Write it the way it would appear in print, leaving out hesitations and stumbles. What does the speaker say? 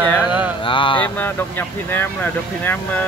Em đột nhập Thiền Am là được Thiền Am.